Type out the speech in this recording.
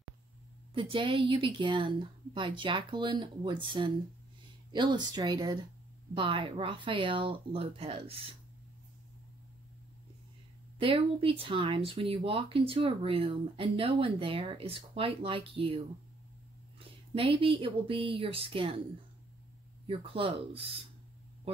The Day You Begin by Jacqueline Woodson, illustrated by Rafael Lopez. There will be times when you walk into a room and no one there is quite like you. Maybe it will be your skin, your clothes, or